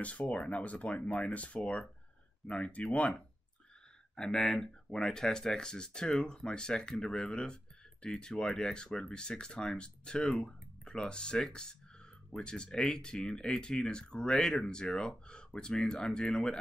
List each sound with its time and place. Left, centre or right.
0.0 s speech: left
4.3 s speech: centre